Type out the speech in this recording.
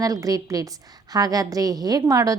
Great plates. ಹಾಗಾದರೆ ಹೇಗೆ ಮಾಡೋದು?